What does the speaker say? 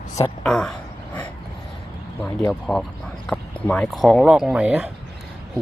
ZR หมายเดียวพอกับหมายคลองลอกใหม่อะ